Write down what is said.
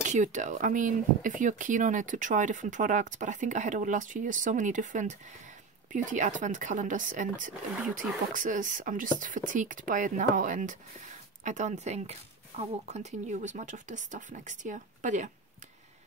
Cute though. I mean, if you're keen on it to try different products, but I think I had over the last few years so many different beauty advent calendars and beauty boxes. I'm just fatigued by it now, and I don't think I will continue with much of this stuff next year. But yeah.